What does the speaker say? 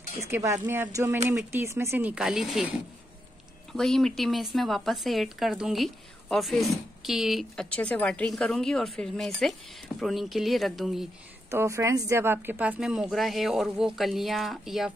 इसके बाद में अब जो मैंने मिट्टी इसमें से निकाली थी वही मिट्टी मैं इसमें वापस से ऐड कर दूंगी और फिर इसकी अच्छे से वाटरिंग करूंगी और फिर मैं इसे प्रूनिंग के लिए रख दूंगी। तो फ्रेंड्स, जब आपके पास में मोगरा है और वो कलियां या